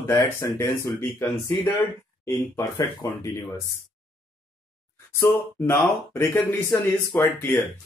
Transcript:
That sentence will be considered in perfect continuous. So now recognition is quite clear.